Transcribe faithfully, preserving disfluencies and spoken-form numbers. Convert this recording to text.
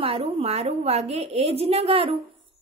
મારું, મારું વાગે એ જ નગારું.